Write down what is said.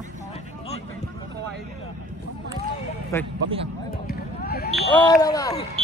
Đây, bấm đi nha.